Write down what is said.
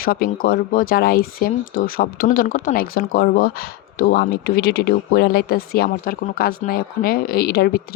Shopping করব যারা আইসেম, তো সব দুজন করতো না, একজন করব। তো আমি একটু ভিডিও টিডিও করে লাইতাছি, আমার তো আর কোনো কাজ নাই ওখানে এটার ভিতরে।